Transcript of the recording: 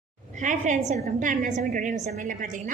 Hi friends, welcome to Anna சமையல். Today சமையலில் பார்த்தீங்கன்னா